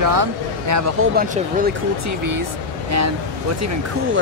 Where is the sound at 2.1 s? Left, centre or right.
Right.